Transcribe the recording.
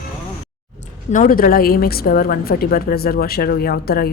ನೋಡಿದ್ರಲ್ಲ, Amex power 140 bar pressure washer ಯಾವ ಥರ.